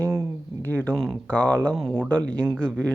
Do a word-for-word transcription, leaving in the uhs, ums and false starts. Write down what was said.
நீங்கிடும் காலம் உடல் இங்கு.